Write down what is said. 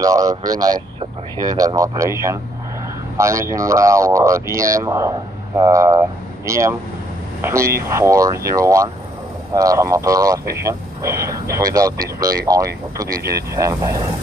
Very nice to hear that modulation. I'm using now DM3401, a Motorola station without display, only two digits and